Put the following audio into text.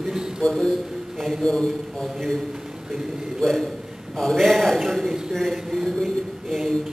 Do support this, and so all of you please continue with. The band had a terrific experience musically in